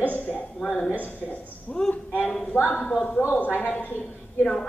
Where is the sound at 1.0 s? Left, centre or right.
Left.